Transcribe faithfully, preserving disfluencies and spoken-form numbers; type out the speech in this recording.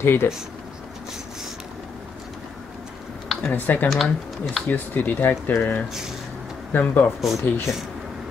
Rotated. And the second one is used to detect the number of rotation.